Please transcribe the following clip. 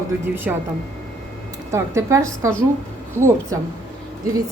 Дівчатам. Так, тепер скажу хлопцям. Дивіться.